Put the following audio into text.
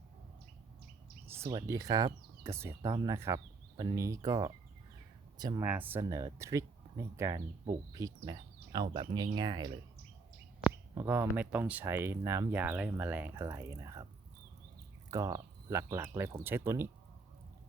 สวัสดีครับเกษตรต้อมนะครับ วันนี้ก็ จะมาเสนอทริคในการปลูกพริกนะ เอาแบบง่ายๆเลย แล้วก็ไม่ต้องใช้น้ำยาไล่แมลงอะไรนะครับ ก็หลักๆเลยผมใช้ตัวนี้